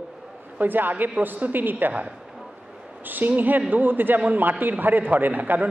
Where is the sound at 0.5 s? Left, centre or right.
Right.